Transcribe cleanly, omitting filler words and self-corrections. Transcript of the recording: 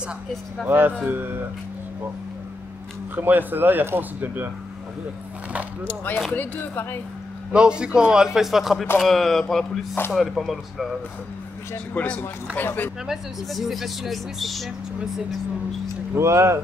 Qu'est-ce qu'il va faire? Ouais, c'est. Je sais pas. Après, moi, il y a celle-là, il y a quoi aussi que j'aime bien? Il n'y a que les deux, pareil. Non, aussi quand Alpha il se fait attraper par la police, ça, elle est pas mal aussi là. C'est quoi les scènes qui vous parlent? Moi, c'est aussi parce que c'est facile à jouer, c'est clair. Tu vois, c'est Ouais.